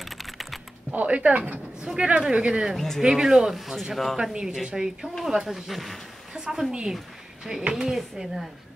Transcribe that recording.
일단 소개를 하자면 여기는 안녕하세요. 베이빌론 반갑습니다. 예. 작곡가님, 이제 저희 편곡을 맡아주신 타스코님, 저희 ASNR.